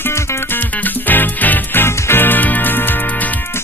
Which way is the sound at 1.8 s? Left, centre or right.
Left.